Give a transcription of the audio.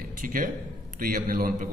ठीक है, तो ये अपने लोन पेयर।